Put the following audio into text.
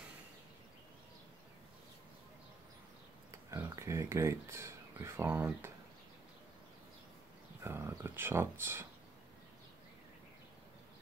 Okay, great. We found the good shots.